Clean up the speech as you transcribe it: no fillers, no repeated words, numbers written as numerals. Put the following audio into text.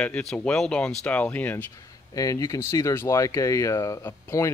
It's a weld-on style hinge, and you can see there's like a point.